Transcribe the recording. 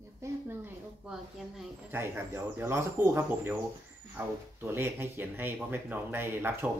เดี๋ยวแป๊บนึงให้โอปอเขียนให้ก่อน ใช่ครับ เดี๋ยวรอสักครู่ครับผม เดี๋ยวเอาตัวเลขให้เขียนให้พ่อแม่พี่น้องได้รับชม